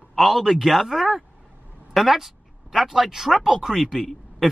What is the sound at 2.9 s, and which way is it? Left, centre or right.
Speech, centre.